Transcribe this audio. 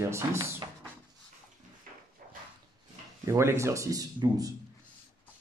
Exercice اللي هو l'exercice 12.